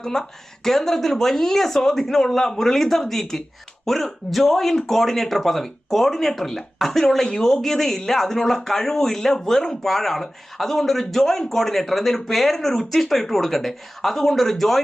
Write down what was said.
കേന്ദ്രത്തിൽ വലിയ സ്വാധീനമുള്ള മുരളീധർജിക്ക് ഒരു ജോയിന്റ് കോർഡിനേറ്റർ പദവി. കോർഡിനേറ്റർ ഇല്ല, അതിനുള്ള യോഗ്യതയില്ല, അതിനുള്ള കഴിവുമില്ല, വെറും പാഴാണ്. അതുകൊണ്ടൊരു ജോയിന്റ് കോർഡിനേറ്റർ, എന്തെങ്കിലും പേരിനൊരു ഉച്ചിഷ്ടം ഇട്ട് കൊടുക്കണ്ടേ, അതുകൊണ്ടൊരു ജോയിന്റ്